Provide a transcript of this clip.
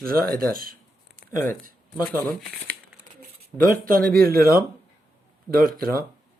Lira eder? Evet. Bakalım. 4 tane 1 liram 4 lira.